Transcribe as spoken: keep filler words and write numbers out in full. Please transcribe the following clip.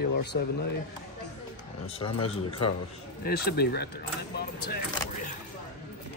L R seven A. Uh, so how much does it cost? It should be right there on that bottom tag for you.